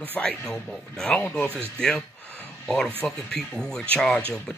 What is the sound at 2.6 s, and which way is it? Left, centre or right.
Speech, centre.